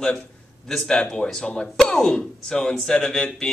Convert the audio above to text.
Flip this bad boy. So I'm like, boom! So instead of it being